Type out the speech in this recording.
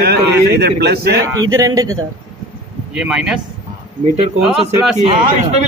इधर प्लस है, इधर एंड का सर, ये माइनस। मीटर कौन सा सेट किया है?